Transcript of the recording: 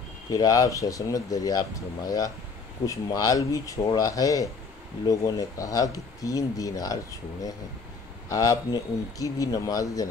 फिर आप सल्लल्लाहु ने दरियाफ़्त फरमाया, कुछ माल भी छोड़ा है? लोगों ने कहा कि 3 दीनार छोड़े हैं। आपने उनकी भी नमाज।